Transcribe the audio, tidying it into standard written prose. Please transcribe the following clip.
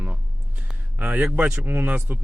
Як бачимо, у нас тут.